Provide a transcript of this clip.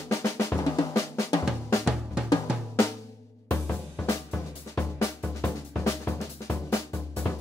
(no speech)